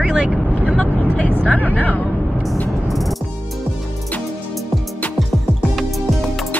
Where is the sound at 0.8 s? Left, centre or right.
Left.